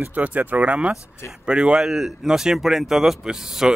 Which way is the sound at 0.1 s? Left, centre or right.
Right.